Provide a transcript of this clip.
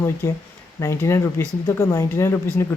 നോക്കിയാൽ 99 റുപ്പീസിന്, ഇതൊക്കെ 99 റുപ്പീസിന്.